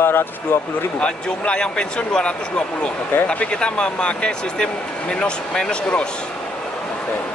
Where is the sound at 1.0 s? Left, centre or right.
Left.